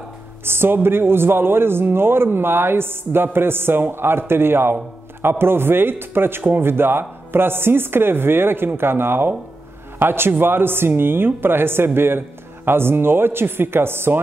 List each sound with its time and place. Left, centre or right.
0.5 s speech: right